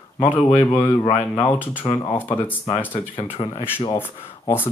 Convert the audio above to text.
Not available right now to turn off, but it's nice that you can turn actually off also.